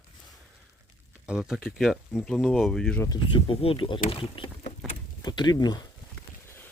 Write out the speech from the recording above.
Але так як я не планував виїжджати в цю погоду, але тут потрібно.